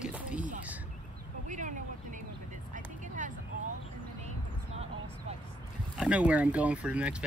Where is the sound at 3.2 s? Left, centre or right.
Right.